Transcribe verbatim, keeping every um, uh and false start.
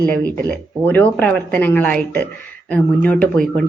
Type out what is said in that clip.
വീട്ടിൽ ഓരോ പ്രവർത്തനങ്ങളായിട്ട് മുന്നോട്ട് പോയിക്കൊണ്ട്.